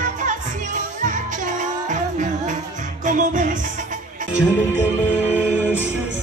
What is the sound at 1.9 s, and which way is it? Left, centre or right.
Music, right.